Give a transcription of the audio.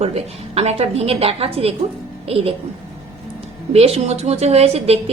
করবে। আমি একটা ভেঙে দেখাচ্ছি, দেখুন, এই দেখুন বেশ মুচমুচে হয়েছে, দেখতে।